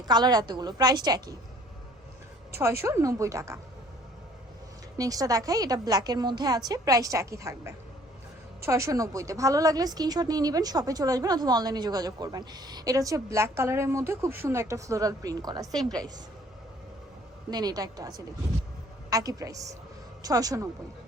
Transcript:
Colour এতগুলো, প্রাইসটা একই, 690 টাকা। নেক্সটটা দেখাই, এটা ব্ল্যাকের মধ্যে আছে, প্রাইসটা একই থাকবে 690-তে। ভালো লাগলে স্ক্রিনশট নিয়ে নেবেন, শপে চলে আসবেন অথবা অনলাইনে যোগাযোগ করবেন। এটা হচ্ছে ব্ল্যাক কালারের মধ্যে খুব সুন্দর একটা ফ্লোরাল প্রিন্ট করা, সেম প্রাইস। দেন এটা একটা আছে দেখুন, একই প্রাইস 690।